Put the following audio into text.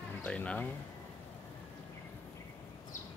Antay ng.